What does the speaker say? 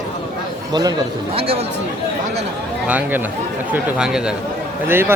বললেন কত ছিল? ভাঙে বলছি, ভাঙে না। ভাঙ্গে না, একটু একটু ভাঙ্গে যাবে। এই যে এই।